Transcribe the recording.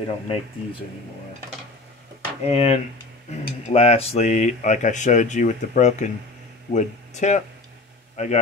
They don't make these anymore. And lastly, like I showed you with the Brokenwood tip, I got